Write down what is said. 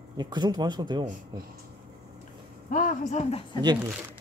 예, 그 정도 하셔도 돼요. 아, 감사합니다. 예, 예.